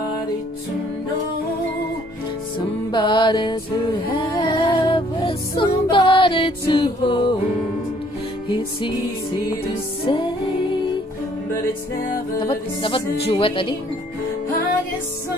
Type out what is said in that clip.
To know, Somebody to have, somebody to hold. It's easy to say. But it's never Dapat duet tadi. I guess.